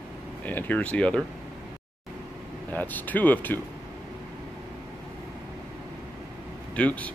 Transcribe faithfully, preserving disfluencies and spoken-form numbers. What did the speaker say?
And here's the other. That's two of two. Duke's.